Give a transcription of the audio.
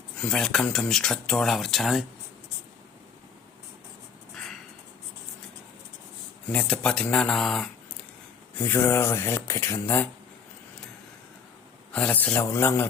Welcome to mister Thol our channel. நேற்று பார்த்தீங்கன்னா நான் யூடியூபில் ஒரு ஹெல்ப் கேட்டிருந்தேன். அதில் சில உள்ளங்கள்.